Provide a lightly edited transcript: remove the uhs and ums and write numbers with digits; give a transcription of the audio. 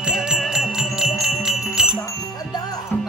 அந்தா.